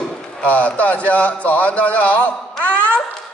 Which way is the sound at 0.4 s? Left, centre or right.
Left.